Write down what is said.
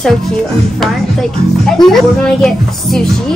So cute on the front. It's like, we're gonna get sushi.